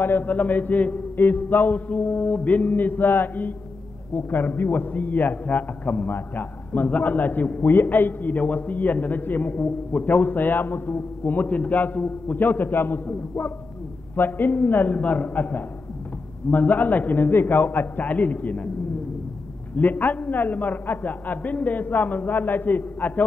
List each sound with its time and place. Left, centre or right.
0.0 s mantra: left
4.1 s a man's voice: left
19.7 s a man's voice: left